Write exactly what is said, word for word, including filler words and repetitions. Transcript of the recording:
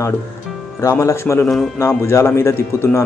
రామలక్ష్మణులను నా భుజాల మీద తిప్పుతున్నాను.